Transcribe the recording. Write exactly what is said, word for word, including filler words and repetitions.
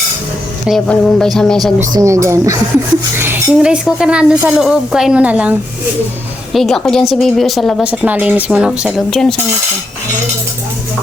Kaya po ni Bombay sa mesa gusto niya dyan. Yung rice cooker na andun sa loob, kain mo na lang. Higa ko dyan si Bibi sa labas at malinis muna ako sa loob. Diyan sa mesa.